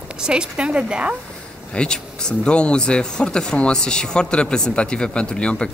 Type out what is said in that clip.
Și aici putem vedea? Aici sunt două muzee foarte frumoase și foarte reprezentative pentru Lyon pe